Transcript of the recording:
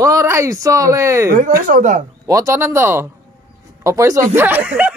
Ora iso le. Lha kok iso ta? Wacanen to. Apa iso?